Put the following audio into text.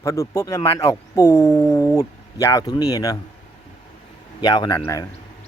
พอดูดปุ๊บน้ำมันออกปูด ยาวถึงนี่นะ ยาวขนาดไหน